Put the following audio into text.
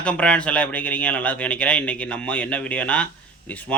வணக்கம் ஃப்ரெண்ட்ஸ், எல்லாம் எப்படி இருக்கிறீங்க? நல்லா நினைக்கிறேன். இன்றைக்கி நம்ம என்ன வீடியோனா, ஸ்மார்ட்.